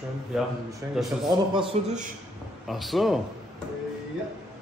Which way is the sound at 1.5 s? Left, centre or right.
Centre.